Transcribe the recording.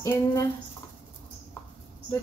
In the